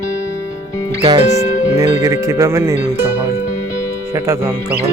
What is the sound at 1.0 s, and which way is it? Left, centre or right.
Speech, centre.